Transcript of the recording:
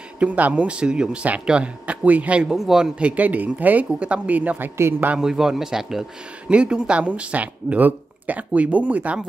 Chúng ta muốn sử dụng sạc cho ắc quy 24V thì cái điện thế của cái tấm pin nó phải trên 30V mới sạc được. Nếu chúng ta muốn sạc được cái ắc quy 48V.